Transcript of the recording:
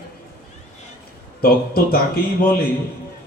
তত্ত্ব তাকেই বলে।